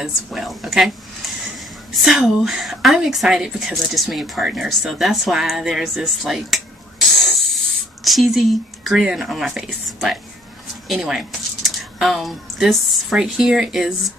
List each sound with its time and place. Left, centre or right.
0.0 s a woman's voice: centre
2.0 s a woman's voice: centre